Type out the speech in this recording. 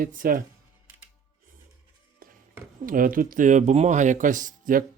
Тут бумага якась як.